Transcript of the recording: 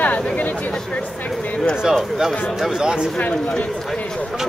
Yeah, they're gonna do the first segment. So that was awesome.